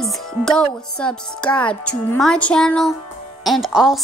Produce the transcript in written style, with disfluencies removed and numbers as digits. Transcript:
Go subscribe to my channel and also.